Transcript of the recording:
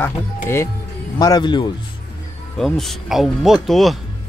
É maravilhoso. Vamos ao motor.